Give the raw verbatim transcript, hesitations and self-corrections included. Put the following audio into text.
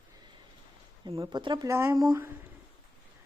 І ми потрапляємо.